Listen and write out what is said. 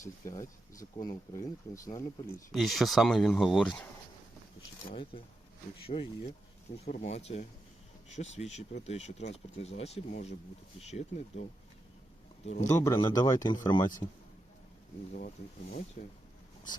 5 Закону України про національну поліцію. І що саме він говорить? Почитайте, якщо є інформація, що свідчить про те, що транспортний засіб може бути причетний до дорожньо Добре, надавайте інформацію. Надавати інформацію.